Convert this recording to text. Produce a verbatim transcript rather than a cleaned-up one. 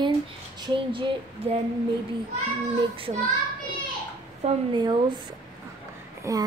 Change it, then maybe make some thumbnails. And.